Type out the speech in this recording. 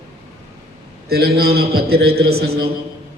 తెలంగాణ పత్తి రైతుల సంఘం.